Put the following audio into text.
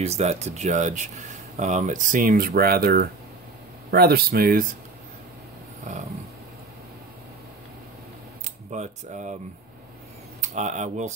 Use that to judge. It seems rather smooth, but I will.